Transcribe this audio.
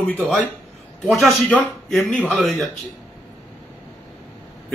হয়, 85 জন এমনি ভালো হয়ে যাচ্ছে।